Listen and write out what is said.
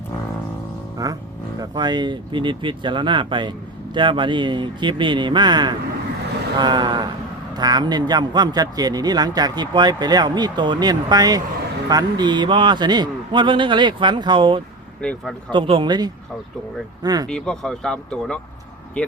ฮะก็ค่อยพินิจพิจารณาไป แต่บัดนี้คลิปนี้นี่มาถามเน้นย้ำความชัดเจนนี่หลังจากที่ปล่อยไปแล้วมีโตเน้นไป ฝันดีบ่ซะนี่งวดเบิ่งนึงก็เลขฝันเขา เลขฝันเขา ตรงๆเลยดิ เข้าตรงเลย ดีเพราะเขาสามตัวเนาะ